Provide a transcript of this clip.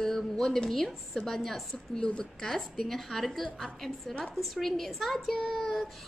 Wonder Milk sebanyak 10 bekas dengan harga RM100 saja.